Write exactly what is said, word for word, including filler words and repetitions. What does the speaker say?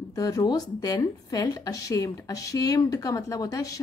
The rose then felt ashamed. Ashamed का मतलब होता है।